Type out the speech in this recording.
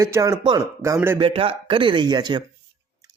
વેચાણ પણ ગામડે બેઠા કરી રહ્યા છે.